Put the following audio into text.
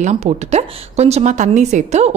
எல்லாம் போட்டுட்டு கொஞ்சமாக தண்ணி சேர்த்து.